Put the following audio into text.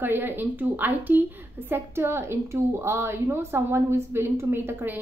Career into IT sector, into someone who is willing to make the career.